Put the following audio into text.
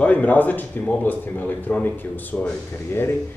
Bavim različitim oblastima elektronike u svojoj karijeri.